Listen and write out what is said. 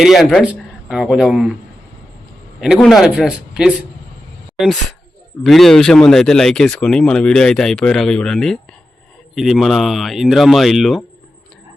చేయండి ఫ్రెండ్స్. కొంచెం వెనుకుండాలి friends, please. Friends, video విషయం ముందు అయితే లైక్ వేసుకొని మన వీడియో అయితే అయిపోయేరాగా చూడండి. ఇది మన ఇందిరమ్మ ఇల్లు.